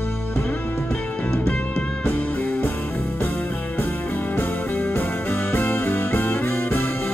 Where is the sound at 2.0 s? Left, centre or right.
Left.